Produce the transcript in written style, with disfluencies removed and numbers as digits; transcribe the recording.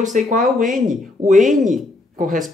Eu sei qual é o N. O N corresponde